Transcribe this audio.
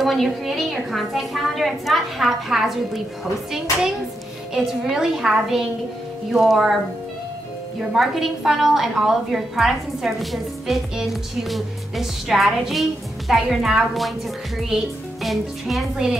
When you're creating your content calendar, it's not haphazardly posting things. It's really having your marketing funnel and all of your products and services fit into this strategy that you're now going to create and translate it.